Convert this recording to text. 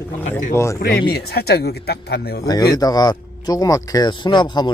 뭐 프레임이 살짝 이렇게 딱 닿네요. 아, 여기다가 조그맣게 수납함을.